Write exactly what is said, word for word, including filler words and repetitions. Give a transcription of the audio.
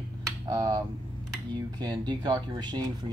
Um, you can decock your machine from